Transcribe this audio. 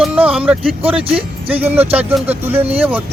জন্য আমরা ঠিক করেছি, সেই জন্য চারজনকে তুলে নিয়ে ভর্তি।